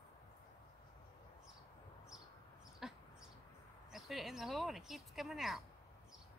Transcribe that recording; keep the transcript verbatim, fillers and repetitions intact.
I put it in the hole and it keeps coming out.